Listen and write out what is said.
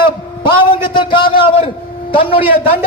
பாவங்கத்திற்காக அவர் தன்னுடைய தண்டனை.